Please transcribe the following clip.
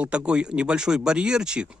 Такой небольшой барьерчик.